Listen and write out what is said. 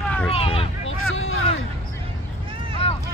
Great carry.